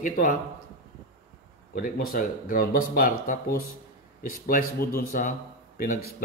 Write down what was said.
Ito ha, connect mo sa ground bus bar, tapos splice mo dun sa pinag-splice.